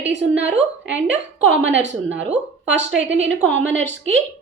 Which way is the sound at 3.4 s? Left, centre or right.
Right.